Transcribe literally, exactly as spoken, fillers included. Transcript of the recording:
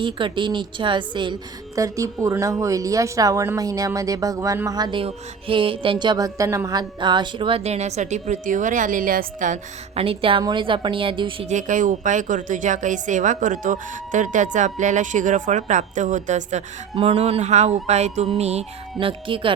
कठीण इच्छा असेल तर ती पूर्ण होईल. या श्रावण महिन्यामध्ये भगवान महादेव हे त्यांच्या भक्तांना महा आशीर्वाद देण्यासाठी पृथ्वीवर आलेले असतात आणि त्यामुळेच आपण या दिवशी जे काही उपाय करतो, ज्या काही सेवा करतो, तर त्याचं आपल्याला शीघ्रफळ प्राप्त होत असतं. म्हणून हा उपाय तुम्ही नक्की करा.